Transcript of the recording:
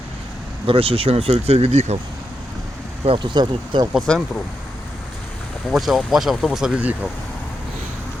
До речі, щойно цей від'їхав. Це авто тут стояв по центру, а побачив автобуса, від'їхав.